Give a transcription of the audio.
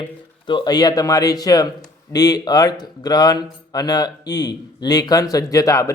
તો અહીંયા તમારે છે ડી અર્થગ્રહણ અને ઈ લેખન સજ્જતા.